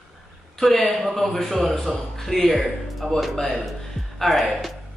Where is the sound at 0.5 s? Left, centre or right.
Centre.